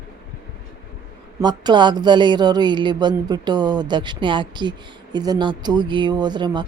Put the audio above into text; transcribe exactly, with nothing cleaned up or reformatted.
ಮಕ್ಕಳಾಗ್ದಲೇ ಇರೋರು ಇಲ್ಲಿ ಬಂದ್ಬಿಟ್ಟು ದಕ್ಷಿಣೆ ಹಾಕಿ ಇದನ್ನು ತೂಗಿ ಹೋದರೆ.